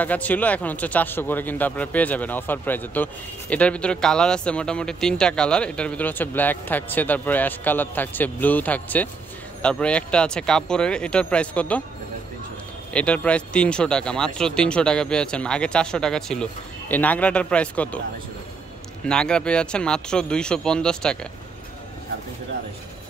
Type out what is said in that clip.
টাকা ছিল, এখন হচ্ছে 400 করে কিন্তু আপনারা পেয়ে যাবেন অফার প্রাইসে। তো এটার ভিতরে কালার আছে মোটামুটি তিনটা কালার। এটার ভিতরে হচ্ছে ব্ল্যাক থাকছে, তারপরে অ্যাশ কালার থাকছে, ব্লু থাকছে, তারপরে একটা আছে কাপড়ের। এটার প্রাইস কত? এটার প্রাইস 300 টাকা, মাত্র 300 টাকা পেয়ে যাচ্ছেন। আগে 400 টাকা ছিল। এই নাগরাটার প্রাইস কত? নাগরা পেয়ে যাচ্ছেন মাত্র 250 টাকায়।